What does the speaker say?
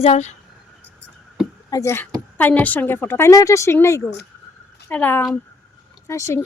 যার এই যে তাইনের সঙ্গে ফটো। তাইনের একটা শিং নেই গো, রাম, তার শিং।